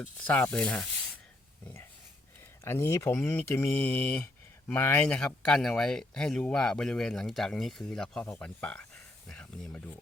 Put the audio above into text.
ทราบเลยนะฮะ นี่ อันนี้ผมจะมีไม้นะครับ กั้นเอาไว้ให้รู้ว่าบริเวณหลังจากนี้คือเราเพาะผักหวานป่านะครับ นี่มาดู